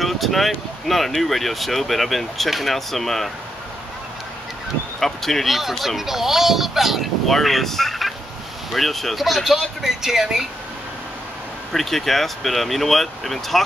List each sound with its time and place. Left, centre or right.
0.0 s a sound: centre
0.8 s speech: centre
5.0 s speech: centre
11.7 s speech: centre